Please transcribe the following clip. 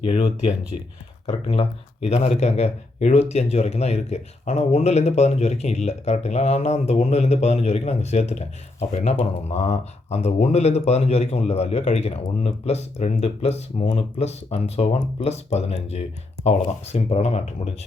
75, கரெக்டுங்களா? இதானே இருக்காங்க. 75 வரைக்கும் தான் இருக்குது. ஆனால் 1லேருந்து 15 வரைக்கும் இல்லை, கரெக்டுங்களா? நான் அந்த 1லேருந்து 15 வரைக்கும் நான் சேர்த்துட்டேன். அப்போ என்ன பண்ணணும்னா அந்த 1லேருந்து 15 வரைக்கும் உள்ள வேல்யூவை கழிக்கிறேன். 1 + 2 + 3 + and so on plus 15. அவ்வளோதான், சிம்பிளான மேட்ரு முடிஞ்சு.